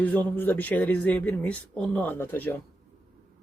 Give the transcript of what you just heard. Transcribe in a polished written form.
Televizyonumuzda bir şeyler izleyebilir miyiz? Onu anlatacağım.